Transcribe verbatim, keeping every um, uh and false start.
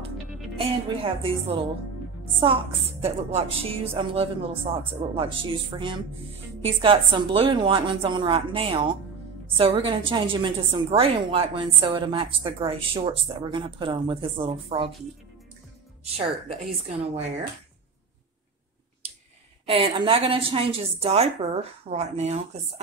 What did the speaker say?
And we have these little socks that look like shoes. I'm loving little socks that look like shoes for him. He's got some blue and white ones on right now. So we're gonna change him into some gray and white ones so it'll match the gray shorts that we're gonna put on with his little froggy shirt that he's gonna wear. And I'm not gonna change his diaper right now 'cause